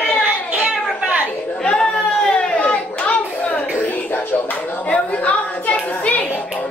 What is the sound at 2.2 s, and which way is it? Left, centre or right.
Hands, left.